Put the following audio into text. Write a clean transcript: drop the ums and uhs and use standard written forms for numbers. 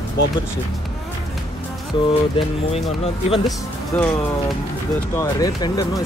Bobber shape. So then moving on, now, even this, the rear fender, no,